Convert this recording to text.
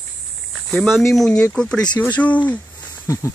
¿Qué más, mi muñeco precioso?